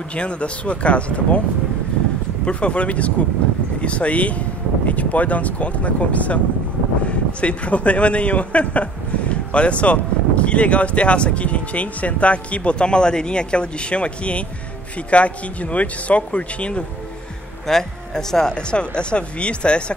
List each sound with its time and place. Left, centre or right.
0.1 s speech: left
2.4 s speech: left
17.6 s speech: centre; by 19.8 s left